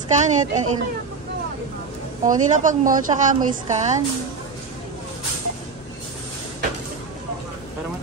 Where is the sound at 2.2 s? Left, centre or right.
Right.